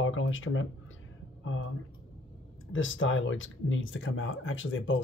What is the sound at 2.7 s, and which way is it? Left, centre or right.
Speech, left.